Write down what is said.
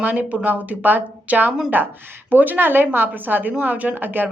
પૂર્ણાહુતિ બાદ ચામુંડા ભોજનાલય મહાપ્રસાદીનું આયોજન 11.